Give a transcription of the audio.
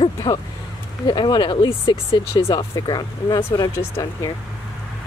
I want it at least 6 inches off the ground, and that's what I've just done here.